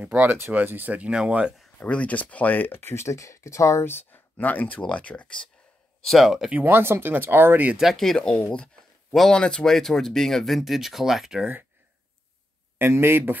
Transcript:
He brought it to us. He said, you know what? I really just play acoustic guitars, not into electrics. So if you want something that's already a decade old, well on its way towards being a vintage collector, and made before